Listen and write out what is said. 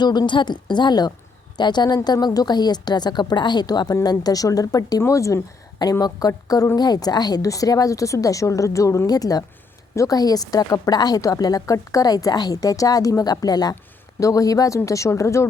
जोडून झालं. त्याच्यानंतर मग जो काही एक्स्ट्राचा कपडा आहे तो आपण नंतर शोल्डर पट्टी मोजून आणि मग कट करून घ्यायचा आहे. दुसऱ्या बाजूचं सुद्धा शोल्डर जोडून घेतलं. जो काही एक्स्ट्रा कपडा आहे तो आपल्याला कट करायचा आहे. त्याच्या आधी मग आपल्याला दोघंही बाजूंचं शोल्डर जोडून.